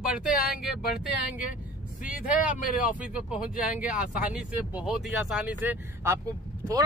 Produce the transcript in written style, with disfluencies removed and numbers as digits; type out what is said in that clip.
बढ़ते आएंगे बढ़ते आएंगे, सीधे आप मेरे ऑफिस पे पहुंच जाएंगे आसानी से, बहुत ही आसानी से। आपको थोड़ा।